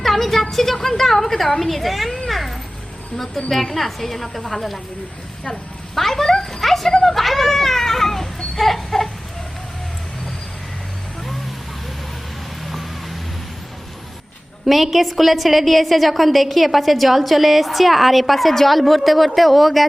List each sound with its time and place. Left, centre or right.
0.0 s a sound: centre
3.2 s a woman's voice: centre
5.9 s cat: centre
6.3 s music: centre
6.6 s dog: centre
7.0 s children playing: centre
8.5 s chicken: centre
14.7 s a woman's voice: centre